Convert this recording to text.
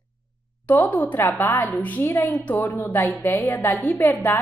Todo o trabalho gira em torno da ideia da liberdade.